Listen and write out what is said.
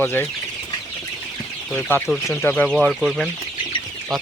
যায়। তো এই পাথর চুনটা ব্যবহার করবেন।